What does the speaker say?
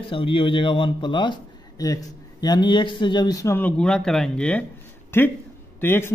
और ये हो जाएगा 1 प्लस एक्स, यानी एक्स से जब इसमें हम लोग गुणा कराएंगे, ठीक, तो एक्स।